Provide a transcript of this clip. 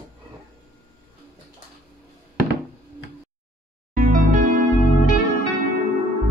(no speech)